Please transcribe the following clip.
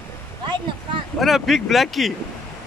Right in the front. What a big blackie.